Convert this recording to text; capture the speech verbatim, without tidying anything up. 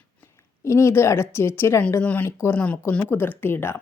ഇനി ഇത് അടച്ചു വെച്ച് രണ്ട് മണിക്കൂർ നമുക്കൊന്ന് കുതിർത്തിയിടാം.